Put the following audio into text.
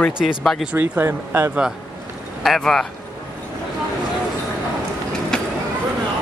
Prettiest baggage reclaim ever. Ever.